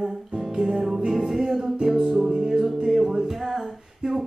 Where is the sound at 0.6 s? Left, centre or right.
Centre.